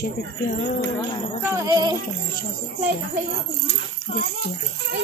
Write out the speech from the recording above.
Siab tiag tiag.